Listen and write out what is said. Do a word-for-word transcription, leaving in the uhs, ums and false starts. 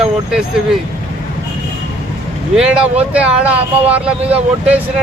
ఒట్టేస్తేవి. ఏడ పోతే ఆడ అమ్మవార్ల మీద ఒట్టేసిన.